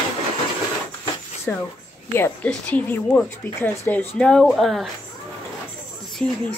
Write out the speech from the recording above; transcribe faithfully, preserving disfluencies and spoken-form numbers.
So, yep, this T V works because there's no, uh, the T V's